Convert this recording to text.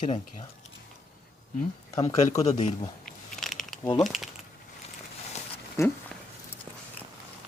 Renk ya. Hı? Tam kaliko da değil bu. Oğlum. Hı?